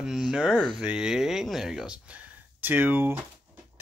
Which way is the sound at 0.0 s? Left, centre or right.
Centre.